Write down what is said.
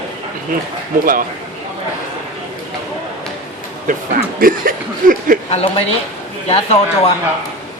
มุกอะไรวะ The fuck อ่ะลงไปนี้ยาโซจัว